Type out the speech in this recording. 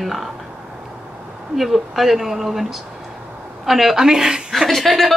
That. Yeah, but I don't know what Lolven is. I know, I mean, I don't know.